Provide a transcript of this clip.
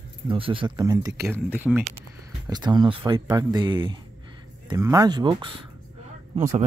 No sé exactamente qué es. Déjenme. Ahí están unos 5 pack de Matchbox. Vamos a ver.